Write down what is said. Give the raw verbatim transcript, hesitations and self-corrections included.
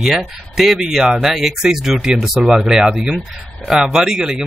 தேவையான excise duty என்று சொல்வார்களே அதையும் வரிகளையும்.